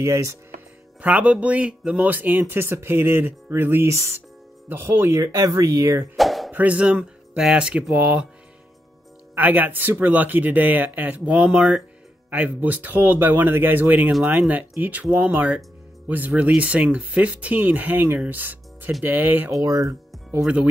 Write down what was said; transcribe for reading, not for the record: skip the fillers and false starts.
You guys, probably the most anticipated release the whole year, every year, Prizm Basketball. I got super lucky today at Walmart. I was told by one of the guys waiting in line that each Walmart was releasing 15 hangers today or over the